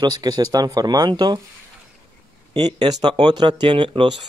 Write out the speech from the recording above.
Que se están formando, y esta otra tiene los